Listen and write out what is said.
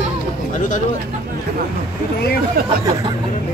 Aduh, aduh.